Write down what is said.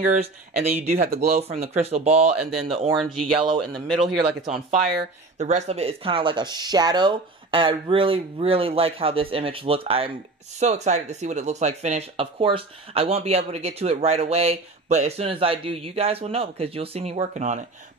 And then you do have the glow from the crystal ball and then the orangey yellow in the middle here, like it's on fire. The rest of it is kind of like a shadow. And I really, really like how this image looks. I'm so excited to see what it looks like finished. Of course, I won't be able to get to it right away, but as soon as I do, you guys will know because you'll see me working on it.